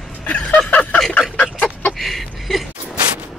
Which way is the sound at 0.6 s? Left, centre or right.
Centre.